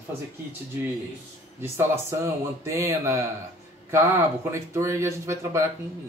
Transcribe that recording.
Fazer kit de instalação, antena, cabo, conector, e a gente vai trabalhar com